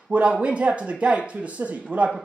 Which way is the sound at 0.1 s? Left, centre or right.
Right.